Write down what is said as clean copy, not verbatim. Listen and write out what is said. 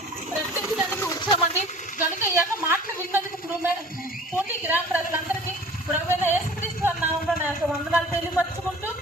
ప్రకటించడానికి వచ్చామండి. కనుక ఈ యొక్క మాటలు విన్నందుకు పూర్తి గ్రామ ప్రజలందరికీ ప్రభువైన యేసుక్రీస్తు వారి నామంలో నా యొక్క వందనాలు తెలియపరచుకుంటూ.